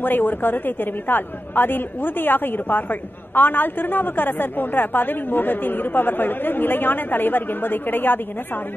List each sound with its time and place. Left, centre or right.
0.0 s a woman's voice: left